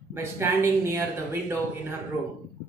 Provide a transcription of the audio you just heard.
by standing near the window in her room.